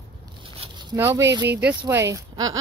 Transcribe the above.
No, baby, this way.